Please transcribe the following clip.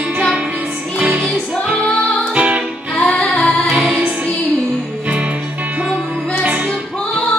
In darkness, He is all I see. Come and rest upon.